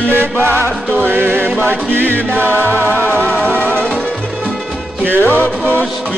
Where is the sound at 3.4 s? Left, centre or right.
Left.